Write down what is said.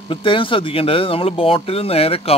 പ്രത്യേകം ശ്രദ്ധിക്കേണ്ടത്, നമ്മൾ ബോട്ടിൽ നേരെ